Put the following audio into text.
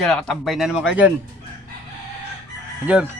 Nakatambay na naman kayo dyan. Diyan.